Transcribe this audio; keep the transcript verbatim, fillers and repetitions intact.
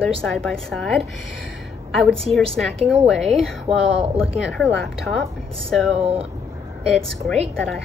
Side by side. I would see her snacking away while looking at her laptop, so it's great that I